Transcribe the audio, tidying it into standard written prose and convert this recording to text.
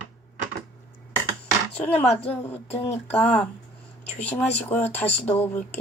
손에 맞붙으니까 조심하시고요. 다시 넣어볼게요.